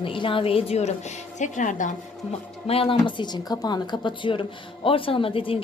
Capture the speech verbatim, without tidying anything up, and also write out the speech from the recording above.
İlave ediyorum. Tekrardan mayalanması için kapağını kapatıyorum. Ortalama dediğim